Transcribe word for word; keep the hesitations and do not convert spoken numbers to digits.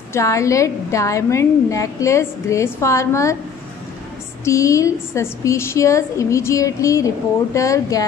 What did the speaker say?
Starlet, diamond, necklace, Grace Farmer, steal, suspicious, immediately, reporter.